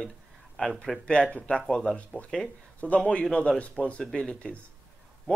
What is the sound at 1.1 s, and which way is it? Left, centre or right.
Speech, centre.